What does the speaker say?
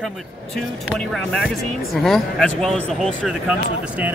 Come with two 20-round magazines, as well as the holster that comes with the stand.